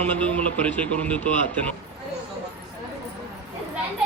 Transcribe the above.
मध्ये तुम्हाला परिचय करून देतो आत्या.